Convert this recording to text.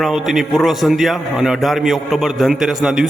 પૂર્ણાહુતિની પૂર્વ સંધ્યા અને 18મી ઓક્ટોબર ધનતેરસના દિવસે.